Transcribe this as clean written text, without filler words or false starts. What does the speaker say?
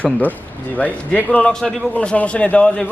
সুন্দর। জি ভাই, যে কোনো নকশা দিব, কোনো সমস্যা নেই, দেওয়া যাবে।